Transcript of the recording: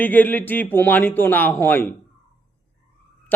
ইলিগেলিটি প্রমাণিত না হয়।